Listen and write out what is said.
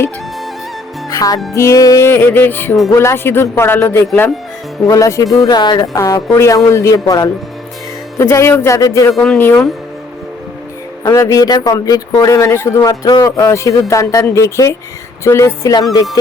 হাত দিয়ে এদের গোলা সিঁদুর পরালো দেখলাম, গোলা সিঁদুর আর কড়ি আঙুল দিয়ে পরালো। তো যাই হোক, যাদের যেরকম নিয়ম। আমরা বিয়েটা কমপ্লিট করে মানে শুধুমাত্র সিঁদুর দান টান দেখে চলে এসেছিলাম। দেখতে।